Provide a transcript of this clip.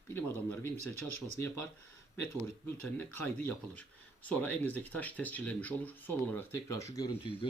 Bilim adamları bilimsel çalışmasını yapar. Meteorit bültenine kaydı yapılır. Sonra elinizdeki taş tescillenmiş olur. Son olarak tekrar şu görüntüyü